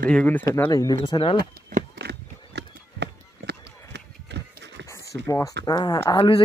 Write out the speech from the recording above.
देखेको पनि छैन होला, हिँडेको छैन होला। मस्त आलु।